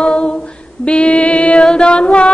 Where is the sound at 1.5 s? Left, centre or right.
Left.